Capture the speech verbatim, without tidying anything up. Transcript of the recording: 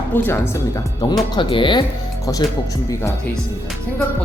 나쁘지 않습니다. 넉넉하게 거실폭 준비가 되어 있습니다. 생각보다.